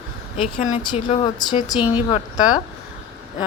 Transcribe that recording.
এখানে ছিল হচ্ছে চিংড়ি ভর্তা।